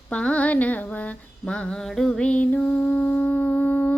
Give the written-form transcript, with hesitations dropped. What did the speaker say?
ಪಾನವ ಮಾಡುವೆನು.